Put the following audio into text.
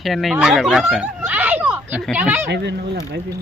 છે નહીં નગર પાછા. એમ કહેવાય. ભાઈ બેન ઓલા ભાઈ.